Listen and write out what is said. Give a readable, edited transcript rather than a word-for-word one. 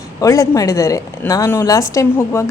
ಒಳ್ಳೇದು ಮಾಡಿದ್ದಾರೆ. ನಾನು ಲಾಸ್ಟ್ ಟೈಮ್ ಹೋಗುವಾಗ.